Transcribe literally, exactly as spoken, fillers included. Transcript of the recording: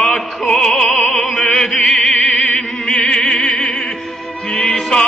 Come dimmi ti.